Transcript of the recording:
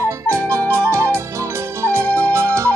(no speech)